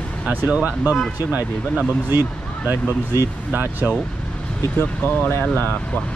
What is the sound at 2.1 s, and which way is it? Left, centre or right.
Speech, right.